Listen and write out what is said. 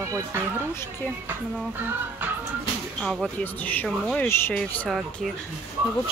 Новогодние игрушки много. А вот есть еще моющие всякие. Ну, в